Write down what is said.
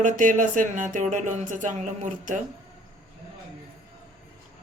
जेवढं तेल असेल ना तेवढं लोणचं चांगलं मुरतं.